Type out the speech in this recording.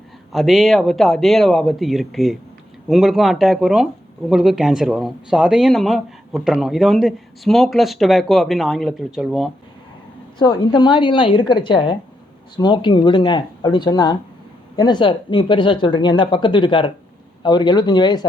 அதே ஆபத்து, அதே அளவு ஆபத்து இருக்குது. உங்களுக்கும் அட்டாக் வரும், உங்களுக்கும் கேன்சர் வரும். ஸோ அதையும் நம்ம விட்டுறணும். இதை வந்து ஸ்மோக்லெஸ் டொபாக்கோ அப்படின்னு ஆங்கிலத்தில் சொல்லுவோம். ஸோ இந்த மாதிரிலாம் இருக்கிறச்ச ஸ்மோக்கிங் விடுங்க அப்படின்னு சொன்னால், என்ன சார் நீங்கள் பெருசாக சொல்கிறீங்க, என்ன பக்கத்து வீட்டுக்காரர் அவருக்கு 75 வயசு.